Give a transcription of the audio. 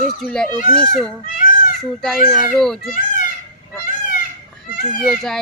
20 જુલાઈ 1947ના રોજ યોજાયેલ.